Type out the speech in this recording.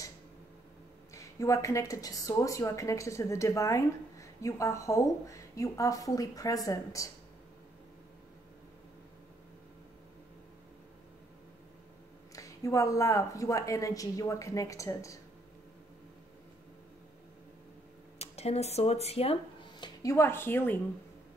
You are connected to Source. You are connected to the divine. You are whole. You are fully present. You are love. You are energy. You are connected. Ten of Swords here. You are healing.